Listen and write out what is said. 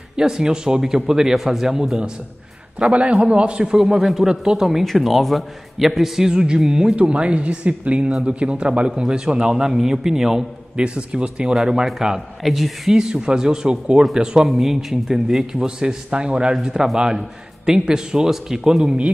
E assim eu soube que eu poderia fazer a mudança. Trabalhar em home office foi uma aventura totalmente nova e é preciso de muito mais disciplina do que num trabalho convencional, na minha opinião, desses que você tem horário marcado. É difícil fazer o seu corpo e a sua mente entender que você está em horário de trabalho. Tem pessoas que quando migram